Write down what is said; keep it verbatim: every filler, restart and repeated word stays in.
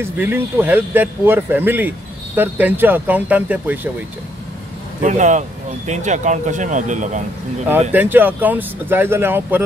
Is willing to help that poor family, तर तेंच्या अकाउंटान ते पयशे वयचे. पण तेंचे अकाउंट कशें मेळटले लोकांक? तुमकां कितें? तेंचे अकाउंट्स जाय जाल्यार हांव परत.